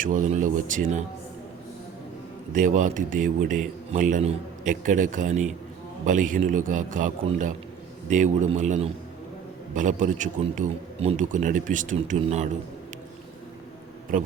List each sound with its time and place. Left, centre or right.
0.0 s speech: right
2.5 s speech: right
14.1 s speech: right